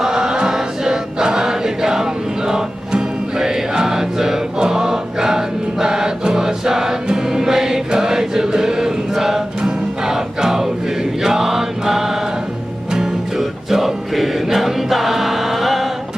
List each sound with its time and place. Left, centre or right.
0.0 s choir: centre
9.6 s music: right
10.1 s chant: centre
12.9 s music: right
13.4 s choir: centre